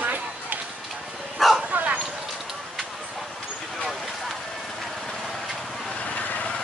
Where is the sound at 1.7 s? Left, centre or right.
Right.